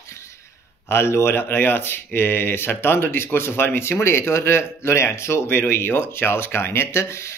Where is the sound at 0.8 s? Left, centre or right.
Left.